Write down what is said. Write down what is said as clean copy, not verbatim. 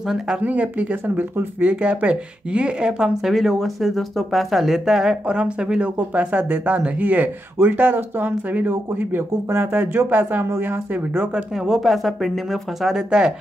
Earning application बिल्कुल fake app है। ये ऐप हम सभी लोगों से दोस्तों पैसा लेता है और हम सभी लोगों को पैसा देता नहीं है। उल्टा दोस्तों हम सभी लोगों को ही बेवकूफ़ बनाता है। जो पैसा हम लोग यहाँ से विड्रॉ करते हैं वो पैसा पेंडिंग में फंसा देता है।